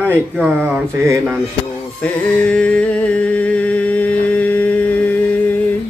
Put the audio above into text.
Juangc se naanc siou se.